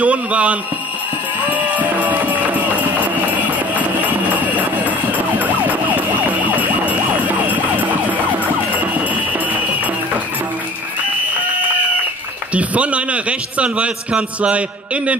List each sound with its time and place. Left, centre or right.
0.0 s a man's voice: right
1.5 s music: right
12.5 s a man's voice: right